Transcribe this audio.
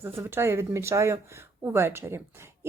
Зазвичай я відмічаю увечері. І